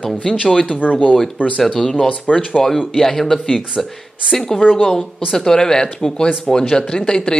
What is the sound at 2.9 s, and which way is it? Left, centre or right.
Speech, centre.